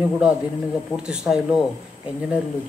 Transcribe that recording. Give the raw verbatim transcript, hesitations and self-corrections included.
కూడా దీని మీద పూర్తి స్థాయిలో ఇంజనీర్లు.